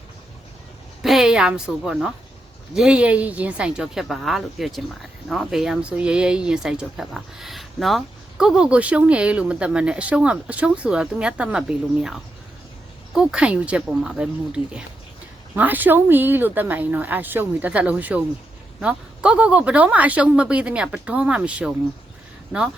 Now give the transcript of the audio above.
ဘယ်အရာမဆိုပေါ့နော်ရဲရဲကြီးရင်ဆိုင်ကျော်ဖြတ်ပါလို့ပြောချင်ပါတယ်နော်ဘယ်အရာမဆိုရဲရဲကြီးရင်ဆိုင်ကျော်ဖြတ်ပါနော်ကိုယ့်ကိုယ်ကိုရှုံးနေလို့မသတ်မှတ်နဲ့အရှုံးကအရှုံးဆိုတာသူများသတ်မှတ်ပေးလို့မရအောင်ကိုခံယူချက်ပေါ်မှာပဲမူတည်တယ်ငါရှုံးပြီလို့သတ်မှတ်ရင်တော့အာရှုံးပြီတစ်သက်လုံးရှုံးပြီနော်ကိုယ့်ကိုယ်ကိုဘယ်တော့မှအရှုံးမပေးသမျှဘယ်တော့မှမရှုံးဘူးနော်။